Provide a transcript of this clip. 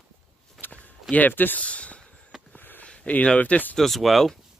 Yeah, if this, you know, if this does well,